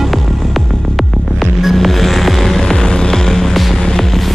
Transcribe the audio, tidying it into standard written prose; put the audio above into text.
(no speech)